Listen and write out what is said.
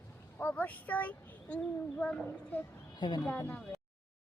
অবশ্যই হবে না। জানাবে।